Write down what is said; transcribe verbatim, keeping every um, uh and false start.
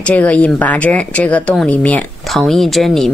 这个引拔针这个洞里面，同一针里。